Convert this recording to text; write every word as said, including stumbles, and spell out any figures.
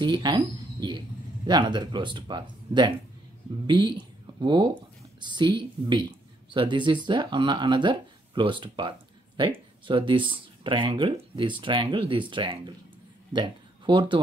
C and A is another closed path. Then B O C B. So this is the another closed path, right? So this triangle, this triangle, this triangle. Then fourth